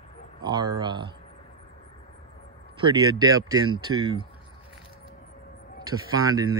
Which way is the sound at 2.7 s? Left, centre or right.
Centre.